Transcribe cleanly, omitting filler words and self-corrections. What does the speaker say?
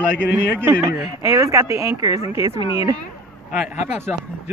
Like it in here? Get in here. Ava's got the anchors in case we need. All right, hop out, Shell.